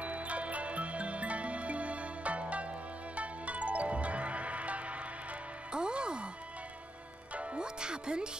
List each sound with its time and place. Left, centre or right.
0.0 s music: right
5.7 s music: right
7.3 s music: right